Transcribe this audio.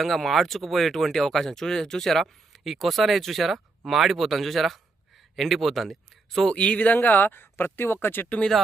మార్చుకుపోయేటువంటి అవకాశం. చూసారా, ఈ కొస అనేది చూసారా, మాడిపోతుంది, చూసారా, ఎండిపోతుంది. సో ఈ విధంగా ప్రతి ఒక్క చెట్టు మీద.